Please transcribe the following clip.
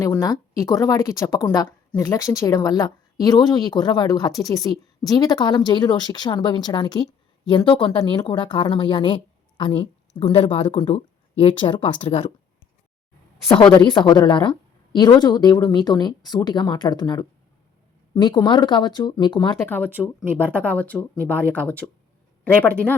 ఉన్న ఈ కుర్రవాడికి చెప్పకుండా నిర్లక్ష్యం చేయడం వల్ల ఈరోజు ఈ కుర్రవాడు హత్య చేసి జీవితకాలం జైలులో శిక్ష అనుభవించడానికి ఎంతో కొంత నేను కూడా కారణమయ్యానే అని గుండెలు బాదుకుంటూ ఏడ్చారు పాస్టర్ గారు. సహోదరి సహోదరులారా, ఈరోజు దేవుడు మీతోనే సూటిగా మాట్లాడుతున్నాడు. మీ కుమారుడు కావచ్చు, మీ కుమార్తె కావచ్చు, మీ భర్త కావచ్చు, మీ భార్య కావచ్చు, రేపటి దిన.